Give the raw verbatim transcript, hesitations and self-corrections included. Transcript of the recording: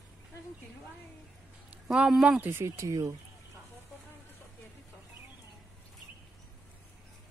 Langsung dilu ae. Ngomong di video. Gak apa-apa kan, kok diedit gak usah ngomong.